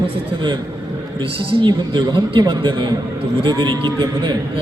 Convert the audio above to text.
콘서트는 우리 시즈니 분들과 함께 만드는 또 무대들이 있기 때문에.